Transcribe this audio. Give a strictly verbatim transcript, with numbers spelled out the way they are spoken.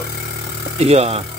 Iya.